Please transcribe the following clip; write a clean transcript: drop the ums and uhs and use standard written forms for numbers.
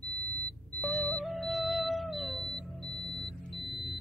(no speech)